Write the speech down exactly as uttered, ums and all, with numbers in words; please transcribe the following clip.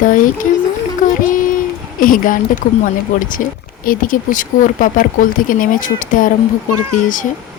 কেমন করে, এই গানটা খুব মনে পড়ছে। এদিকে পুচকু ওর পাপার কোল থেকে নেমে ছুটতে আরম্ভ করে দিয়েছে।